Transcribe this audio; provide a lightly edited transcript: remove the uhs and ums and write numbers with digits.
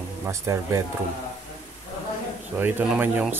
Master bedroom. So ito naman yung